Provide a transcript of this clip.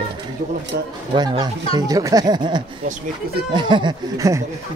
Video ko lang sa Wen, wen. Joke lang. Classmate ko din.